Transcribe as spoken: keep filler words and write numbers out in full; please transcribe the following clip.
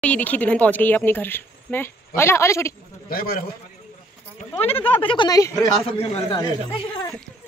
ये देखिए दुल्हन पहुंच गई है अपने घर में। ओला ओला छोटी। अरे तो गजब करना है। अरे।